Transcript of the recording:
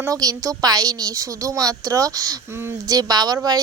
কিন্তু পাইনি, শুধুমাত্র যে বাবার বাড়ি।